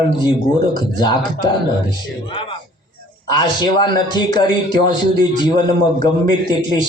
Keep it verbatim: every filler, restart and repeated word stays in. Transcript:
જી ગોરખ જાગતા નરશે. આ સેવા નથી કરી ત્યાં સુધી જીવનમાં ગમે તેટલી.